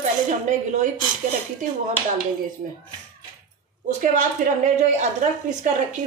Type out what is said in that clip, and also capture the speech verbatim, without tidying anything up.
पहले जो हमने गिलोय कूट के रखी थी वो हम डाल देंगे इसमें। उसके बाद फिर हमने जो अदरक पीस कर रखी।